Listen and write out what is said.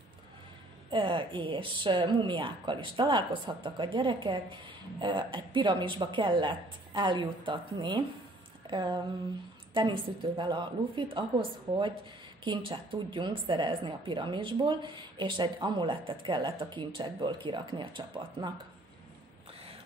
És múmiákkal is találkozhattak a gyerekek. Egy piramisba kellett eljuttatni teniszütővel a lufit ahhoz, hogy kincset tudjunk szerezni a piramisból, és egy amulettet kellett a kincsekből kirakni a csapatnak.